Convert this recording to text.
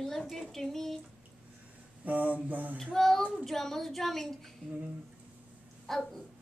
Loved it to me. 12 drummers drumming.